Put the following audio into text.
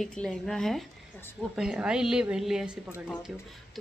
एक लहंगा है वो पहन आई ले पहन ले, ऐसे पकड़ लेती हूँ। तो।